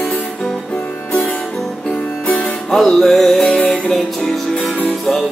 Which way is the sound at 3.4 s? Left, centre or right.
Centre.